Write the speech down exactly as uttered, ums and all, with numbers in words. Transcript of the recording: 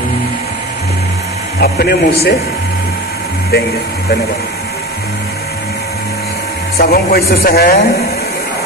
अपने मुंह से देंगे। धन्यवाद। Sabong ko isu sahe.